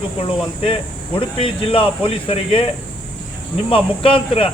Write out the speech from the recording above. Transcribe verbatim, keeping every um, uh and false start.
ಕೊಳ್ಳುವಂತೆ ಉಡುಪಿ ಜಿಲ್ಲಾ ಪೊಲೀಸರಿಗೆ ನಿಮ್ಮ ಮುಖಾಂತರ.